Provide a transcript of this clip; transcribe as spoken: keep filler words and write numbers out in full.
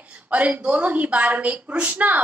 और इन दोनों ही बार में कृष्णा।